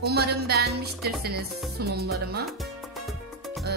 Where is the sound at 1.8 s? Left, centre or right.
Right.